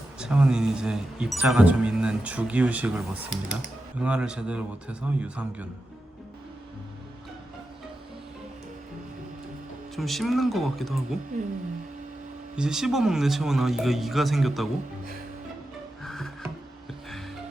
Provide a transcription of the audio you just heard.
채원이는 이제 입자가 좀 있는 주기유식을 먹습니다. 응아를 제대로 못해서 유산균. 좀 씹는 것 같기도 하고. 이제 씹어먹네 채원아. 이가 생겼다고?